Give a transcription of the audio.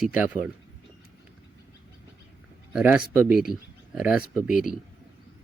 સીતાફળ. Raspberry, raspberry.